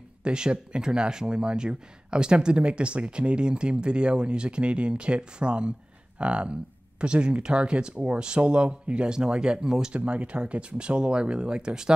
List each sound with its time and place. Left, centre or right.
0.2 s speech: centre
9.9 s speech: right